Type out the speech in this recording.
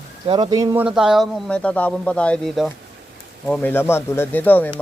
Pero tingin muna tayo, may tatapon pa tayo dito. Oh, may laman tulad nito, may